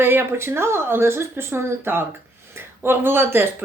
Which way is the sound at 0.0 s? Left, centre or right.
Right.